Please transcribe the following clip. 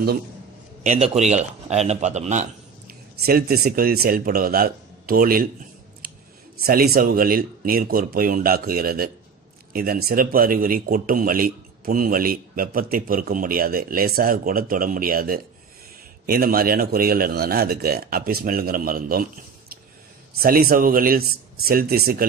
எந்த குறிகள் என்ன பார்த்தோம்னா, செல் திசுக்களில் செயல்படுவதால் தோலில் சளி சவ்வுகளில் நீர்க்கோர்ப்பை உண்டாக்குகிறது. இதன் சிறப்பு அறிகுறி கொட்டும் வலி, புண் வலி, வெப்பத்தை பொறுக்க முடியாது, லேசாக கூட தொட முடியாது. இந்த மாதிரியான குறிகள் இருந்ததுன்னா அதுக்கு அப்பிஸ்மெல்லுங்கிற மருந்தும், சளி சவ்வுகளில் செல் திசுக்கள்.